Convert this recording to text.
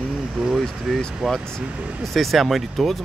1, 2, 3, 4, 5. Não sei se é a mãe de todos.